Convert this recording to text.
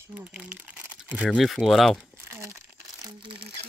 Vermífugo oral? É.